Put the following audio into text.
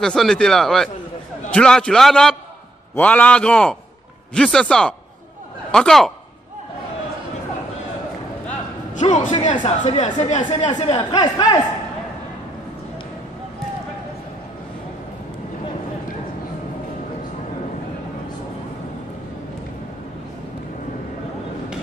Personne n'était là, ouais. Tu l'as, Nap. Voilà, grand. Juste ça. Encore. Joue, c'est bien ça, c'est bien, c'est bien, c'est bien, c'est bien. Presse, presse.